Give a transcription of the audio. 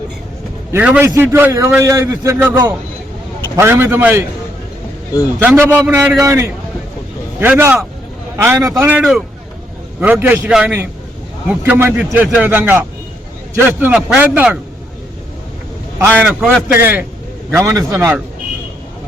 20 సీట్లు 25 సీట్లకు పరిమితమై చంద్రబాబు నాయుడు కానీ లేదా ఆయన తనయుడు లోకేష్ కానీ ముఖ్యమంత్రి చేసే విధంగా చేస్తున్న ప్రయత్నాలు ఆయన కులస్తులే గమనిస్తున్నారు.